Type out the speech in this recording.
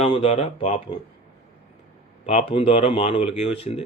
ద్వారా పాపం, పాపం ద్వారా మానవులకి ఏమొచ్చింది?